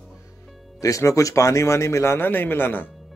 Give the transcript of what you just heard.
तो इसमें कुछ पानी वानी मिलाना नहीं मिलाना?